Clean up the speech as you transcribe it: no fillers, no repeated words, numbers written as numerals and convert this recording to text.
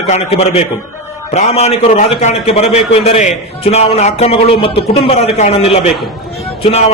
ರಾಜಕಾರಣಕ್ಕೆ ಬರಬೇಕು. ಪ್ರಾಮಾಣಿಕರು ರಾಜಕಾರಣಕ್ಕೆ ಬರಬೇಕು ಎಂದರೆ ಚುನಾವಣಾ ಅಕ್ರಮಗಳು ಮತ್ತು ಕುಟುಂಬ ರಾಜಕಾರಣ ನಿಲ್ಲಬೇಕು. ಚುನಾವಣಾ.